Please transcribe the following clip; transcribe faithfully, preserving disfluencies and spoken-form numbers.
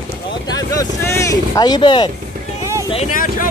Long time no see. How you been? Stay natural.